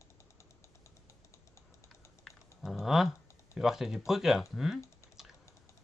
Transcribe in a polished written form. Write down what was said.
Aha. Wie macht ihr die Brücke? Hm?